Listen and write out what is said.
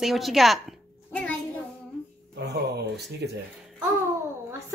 See what you got. Oh, sneak attack. Oh.